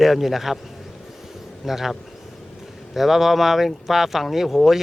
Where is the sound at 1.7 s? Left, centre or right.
Centre.